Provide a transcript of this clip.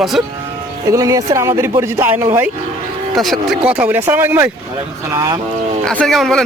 বাছুর এগুলো নিয়ে আসছেন আমাদেরই পরিচিত আইনাল ভাই, তার সাথে কথা বলি। আসসালামু আলাইকুম ভাই। ওয়ালাইকুম সালাম। আছেন কেমন বলেন?